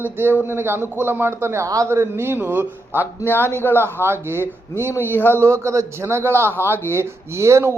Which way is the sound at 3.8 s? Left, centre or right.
Right.